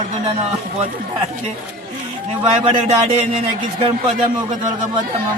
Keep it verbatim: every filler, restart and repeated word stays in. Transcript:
పడుతున్నాను పోతుంటా అంటే నువ్వు భయపడకు డాడీ, నేను ఎక్కించుకొని పోతాము, ఒక తొలకపోతాము.